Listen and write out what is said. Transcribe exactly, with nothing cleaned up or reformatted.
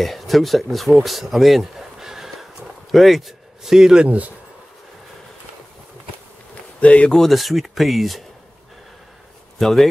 Two seconds, folks, I'm in. Right, seedlings. There you go, the sweet peas. Now they